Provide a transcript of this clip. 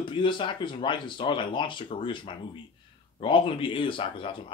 B-list actors and rising stars, I launched their careers for my movie. They're all going to be A-list actors after.